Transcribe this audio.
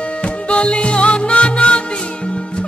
বলি ও ননদি।